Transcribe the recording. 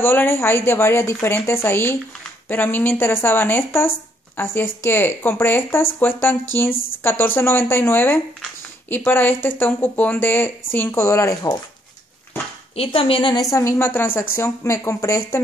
Dólares. Hay de varias diferentes ahí, pero a mí me interesaban estas. Así es que compré estas, cuestan $14.99 y para este está un cupón de $5 off. Y también en esa misma transacción me compré este.